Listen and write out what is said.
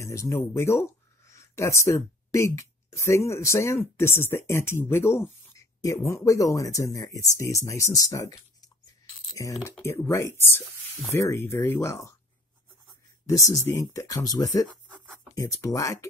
And there's no wiggle. That's their big thing that they're saying. This is the anti-wiggle. It won't wiggle when it's in there. It stays nice and snug. And it writes very, very well. This is the ink that comes with it. It's black.